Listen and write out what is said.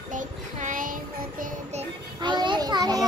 Like, hi,